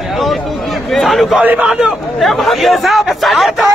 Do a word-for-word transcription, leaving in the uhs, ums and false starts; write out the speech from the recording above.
सानू गोली मार दो।